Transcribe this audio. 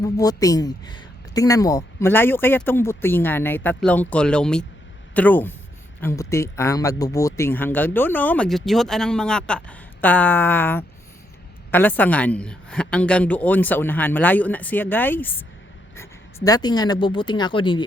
Bubuting. Tingnan mo, malayo kaya tong butingan ay 3 kilometro. Ang magbubuting hanggang doon, oh, magyut-yut anang mga kalasangan hanggang doon sa unahan. Malayo na siya, guys. Dati nga nagbubuting ako, hindi.